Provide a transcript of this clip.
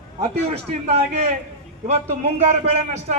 ಅತಿವೃಷ್ಟಿಯಿಂದಾಗಿ ಇವತ್ತು ಮುಂಗಾರು ಬೆಳೆ ನಷ್ಟ.